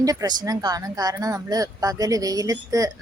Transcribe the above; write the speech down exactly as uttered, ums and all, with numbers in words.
പ്രശ്നം കാണും. കാരണം നമ്മൾ പകൽ വെയിലത്ത്.